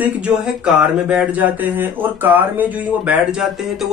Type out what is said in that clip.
सिख जो है कार में बैठ जाते हैं और कार में जो ही वो बैठ जाते हैं तो।